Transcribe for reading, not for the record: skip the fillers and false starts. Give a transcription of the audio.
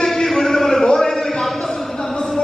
വീടിന്റെ പോലെ ബോർഡ് എഴുതി അന്തസ്. അന്തസ്.